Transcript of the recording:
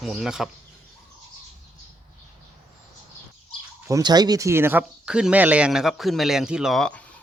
หมุนนะครับ ผมใช้วิธีนะครับ ขึ้นแม่แรงนะครับ ขึ้นแม่แรงที่ล้อ